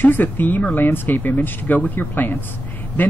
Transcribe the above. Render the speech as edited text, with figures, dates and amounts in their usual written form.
Choose a theme or landscape image to go with your plants, then